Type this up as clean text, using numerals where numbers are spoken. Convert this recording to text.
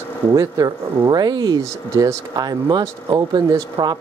With the raised disc, I must open this properly.